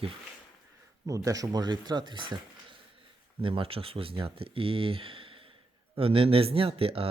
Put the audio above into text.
Ну, дещо може і втратився, нема часу зняти. І не зняти, а.